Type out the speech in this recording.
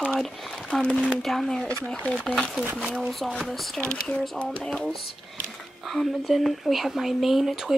And down there is my whole bin full of nails. All this down here is all nails. And then we have my main toy.